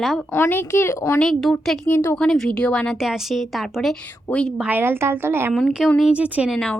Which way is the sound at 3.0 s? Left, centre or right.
Centre.